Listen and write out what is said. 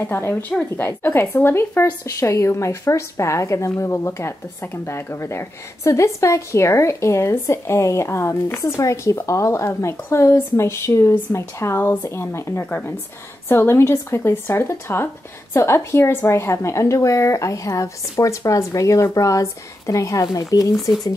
I thought I would share with you guys. Okay, so let me first show you my first bag and then we will look at the second bag over there. So this bag here is this is where I keep all of my clothes, my shoes, my towels, and my undergarments. So let me just quickly start at the top. So up here is where I have my underwear, I have sports bras, regular bras, then I have my bathing suits in